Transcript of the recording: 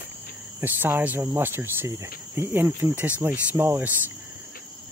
The size of a mustard seed, the infinitesimally smallest.